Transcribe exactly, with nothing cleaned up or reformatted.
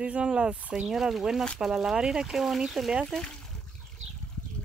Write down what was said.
Así son las señoras buenas para lavar. Mira qué bonito le hace.